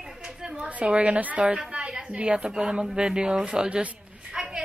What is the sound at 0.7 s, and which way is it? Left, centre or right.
Speech, right.